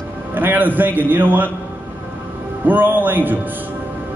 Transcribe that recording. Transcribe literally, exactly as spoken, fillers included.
And I got to thinking, you know what? We're all angels.